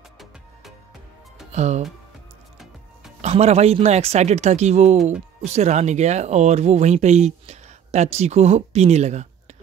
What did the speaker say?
हमारा भाई इतना एक्साइटेड था कि वो उससे रहा नहीं गया और वो वहीं पे ही पेप्सी को पीने लगा।